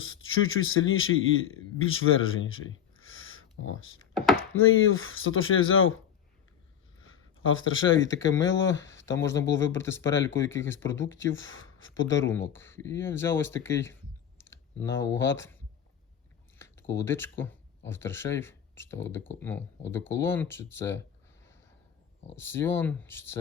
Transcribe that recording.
Чуть-чуть сильніший і більш вираженіший. Ось. Ну і за те, що я взяв aftershave і таке мило, там можна було вибрати з переліку якихось продуктів в подарунок. І я взяв ось такий наугад таку водичку, aftershave, чи то, ну, одеколон, чи це лосьйон, чи це.